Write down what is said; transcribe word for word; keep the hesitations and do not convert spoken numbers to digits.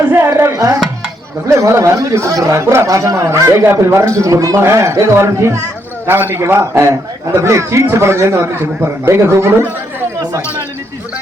அந்த பிள்ளை முதல்ல வர்ணிச்சு கூப்பிடுறா. பூரா பாசமா வர. ஏங்க அப்படி வர்ணிச்சு கூப்பிடணுமா? எங்க வர்ணிச்சு? நான் வர்ணிக்கவா? ஆ. அந்த பிள்ளை சீன்ஸ் படத்துல இருந்து வர்ணிச்சு கூப்பிடுறேன். எங்க கூப்பிடு?